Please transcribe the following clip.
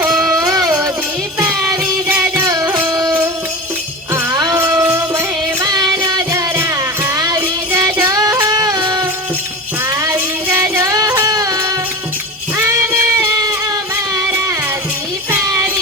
દીપાવી જજો. આવો મહેમાનો, જરા આવી જજો, આવી જજો. આંગણા અમારા દીપાવી.